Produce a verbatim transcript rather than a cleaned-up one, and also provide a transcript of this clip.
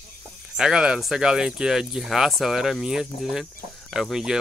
É, galera, essa galinha aqui é de raça, ela era minha, entendendo? Aí eu vendi.